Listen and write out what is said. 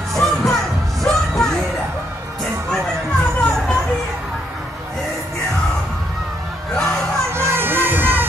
Showtime! Showtime!